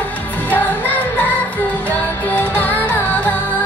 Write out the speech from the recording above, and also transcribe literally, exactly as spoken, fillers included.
必要なんだ、強くなろう。